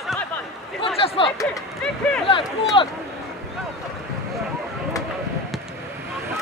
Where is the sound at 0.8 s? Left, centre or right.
Left.